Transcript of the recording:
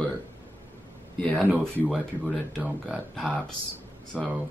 But yeah, I know a few white people that don't got hops. So.